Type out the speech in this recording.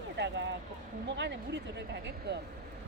에다가 그 구멍 안에 물이 들어가게끔.